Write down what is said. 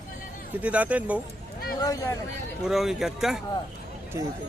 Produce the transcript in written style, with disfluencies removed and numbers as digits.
किती दात आहेत भाऊ? पुरवी का? ठीक आहे.